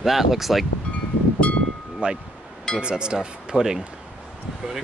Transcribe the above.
That looks like, what's that stuff? Pudding. Pudding?